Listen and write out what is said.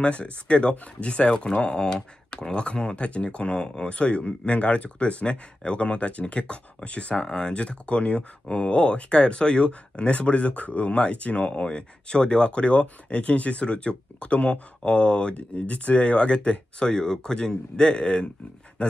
ますけど、実際はこの若者たちにそういう面があるということですね。若者たちに結婚、出産、住宅購入を控える、そういうネスボリ族、まあ、一の省ではこれを禁止するということも、実例を挙げて、そういう個人で、な